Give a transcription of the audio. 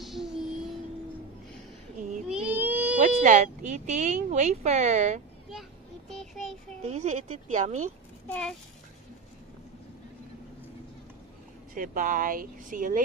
Eating. What's that? Eating wafer. Yeah, eating wafer. Do you see it yummy? Yes. Say bye. See you later.